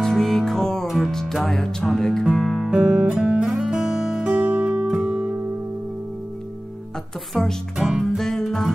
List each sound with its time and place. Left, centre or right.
0.0 s music: centre
0.8 s music: centre
1.5 s music: centre
2.3 s music: centre
2.7 s guitar: centre
3.5 s music: centre
4.5 s music: right
7.3 s music: centre
7.7 s music: centre
8.2 s music: centre